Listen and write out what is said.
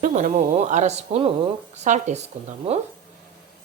మనము అర spoon salt వేసుకుందాము.